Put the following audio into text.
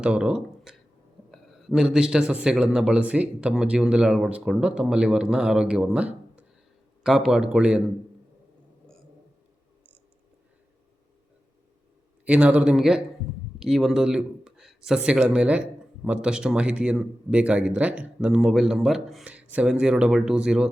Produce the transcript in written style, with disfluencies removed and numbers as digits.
ಅಂಥವರು ನಿರ್ದಿಷ್ಟ ಸಸ್ಯಗಳನ್ನು ಬಳಸಿ ತಮ್ಮ ಜೀವನದಲ್ಲಿ ಅಳವಡಿಸ್ಕೊಂಡು ತಮ್ಮ ಲಿವರ್ನ ಆರೋಗ್ಯವನ್ನು ಕಾಪಾಡಿಕೊಳ್ಳಿ. ಏನಾದರೂ ನಿಮಗೆ ಈ ಒಂದು ಸಸ್ಯಗಳ ಮೇಲೆ ಮತ್ತಷ್ಟು ಮಾಹಿತಿಯನ್ನು ಬೇಕಾಗಿದ್ದರೆ ನನ್ನ ಮೊಬೈಲ್ ನಂಬರ್ 70220.